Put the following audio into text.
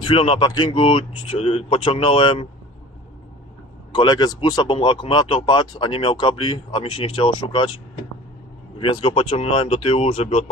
Chwilą na parkingu pociągnąłem kolegę z busa, bo mu akumulator padł, a nie miał kabli, a mi się nie chciało szukać. Więc go pociągnąłem do tyłu, żeby odpalił.